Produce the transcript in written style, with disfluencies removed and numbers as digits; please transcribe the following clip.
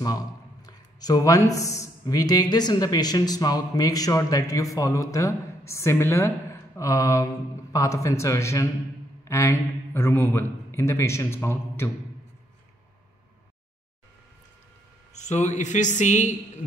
Mouth. So once we take this in the patient's mouth, make sure that you follow the similar path of insertion and removal in the patient's mouth too. So if you see,